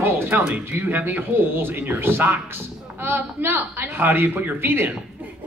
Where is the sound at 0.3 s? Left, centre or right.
Right.